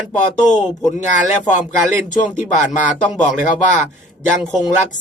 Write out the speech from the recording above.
ปอร์โต้ผลงานและฟอร์มการเล่นช่วงที่ผ่านมาต้องบอกเลยครับว่ายังคงรัก